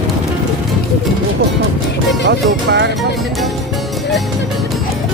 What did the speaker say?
โอ้โห เขาสูบปลากันครับนี่ครับ